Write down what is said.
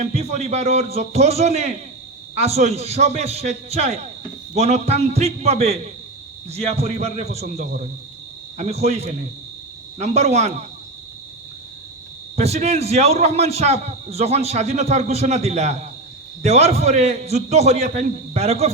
BNP পরিবারের যতজনে আসন সবে স্বেচ্ছায় গণতান্ত্রিকভাবে জিয়া পরিবারের পছন্দ করেন। আমি কই এখানে নাম্বার 1, প্রেসিডেন্ট জিয়াউর রহমান সাহেব যখন স্বাধীনতার ঘোষণা দিলা, দেওয়ার পরে যুদ্ধ করিয়া তাই ব্যারাকও।